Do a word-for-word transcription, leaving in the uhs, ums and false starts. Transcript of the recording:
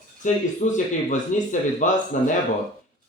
Цей Ісус, який вознісся від вас на небо,